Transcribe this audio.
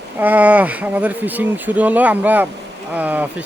আমাদের ফিশিং শুরু হলো। আমরা।